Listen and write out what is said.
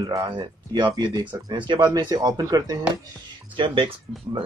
रहा है, ये आप ये देख सकते हैं। इसके बाद में इसे ओपन करते हैं। इसके बैक।